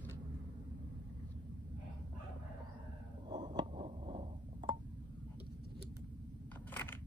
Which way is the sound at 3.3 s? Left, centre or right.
Centre.